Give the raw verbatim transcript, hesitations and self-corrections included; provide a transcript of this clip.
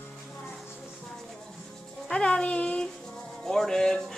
Hi, Daddy. Morning.